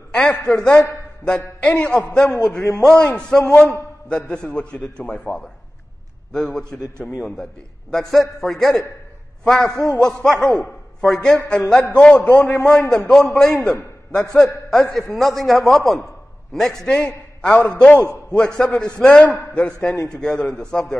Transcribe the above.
After that, that any of them would remind someone that this is what you did to my father. This is what you did to me on that day. That's it. Forget it. Fa'fu wasfahu. Forgive and let go. Don't remind them. Don't blame them. That's it. As if nothing have happened. Next day, out of those who accepted Islam, they're standing together in the saf. They're